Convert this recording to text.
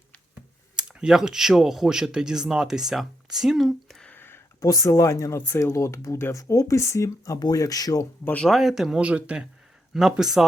Якщо хочете дізнатися ціну, посилання на цей лот буде в описі, або якщо бажаєте, можете написати.